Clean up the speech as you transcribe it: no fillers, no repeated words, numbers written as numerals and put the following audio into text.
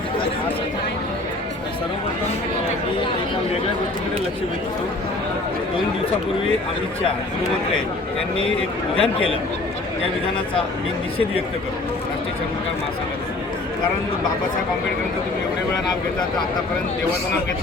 सर्वप्रथम मी एका वेगळ्या गोष्टीकडे लक्ष वेधतो. 2 दिवसापूर्वी अमित शहा गृहमंत्री आहेत, त्यांनी एक विधान केलं. त्या विधानाचा मी निषेध व्यक्त करतो राष्ट्रीय चर्मकार महासंघाचा. कारण बाबासाहेब आंबेडकरांचं तुम्ही एवढ्या वेळा नाव घेता, तर आतापर्यंत देवाचं नाव घेतलं.